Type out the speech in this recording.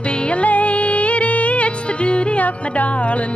Be a lady, it's the duty of my darling.